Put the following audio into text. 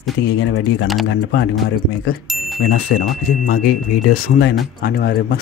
ඉතින් ඒ ගැන වැඩි ගණන් ගන්න එපා. අනිවාර්යයෙන්ම මේක වෙනස් වෙනවා. ඉතින් මගේ වීඩියෝස් හොඳයි නම් අනිවාර්යයෙන්ම.